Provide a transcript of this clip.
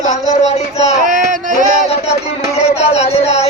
भांगरवाडीचा खुल्या गटातील विजेता झालेला आहे.